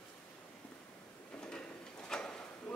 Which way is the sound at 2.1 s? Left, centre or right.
Centre.